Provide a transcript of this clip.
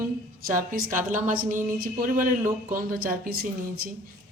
4 piece কাতলা মাছ নিয়ে নিয়েছি, পরিবারের লোক কম তো 4 পিসই নিয়েছি।